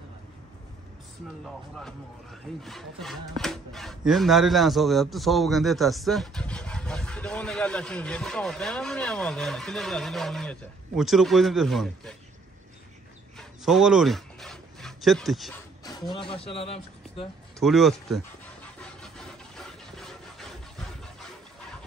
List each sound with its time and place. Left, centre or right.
1.4 s speech: centre
13.4 s rub: centre
15.8 s speech: centre
17.6 s a sound: centre